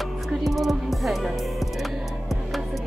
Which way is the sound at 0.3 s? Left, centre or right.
Centre.